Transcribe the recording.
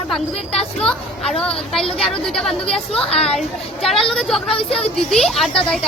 বান্ধবী একটা আসলো, আরো তার লগে আরো দুইটা বান্ধবী আসলো, আর যারার লগে ঝগড়া হয়েছে ওই দিদি আর দাদা।